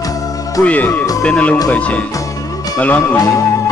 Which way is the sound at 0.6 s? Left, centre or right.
Centre.